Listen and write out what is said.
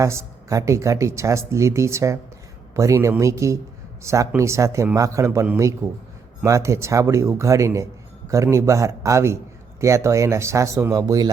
છાશ ઘાટી ઘાટી છાશ લીધી છે, ભરીને મૂકી. શાકની સાથે માખણ પણ મૂક્યું. માથે છાબડી ઉઘાડીને ઘરની બહાર આવી ત્યાં તો એના સાસુમાં બોલ્યા.